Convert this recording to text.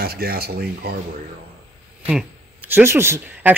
Gasoline carburetor on it. So this was actually